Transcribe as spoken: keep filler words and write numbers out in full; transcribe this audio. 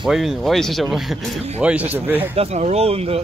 Why you, why are you such a, why are you such a big? That's my role in the.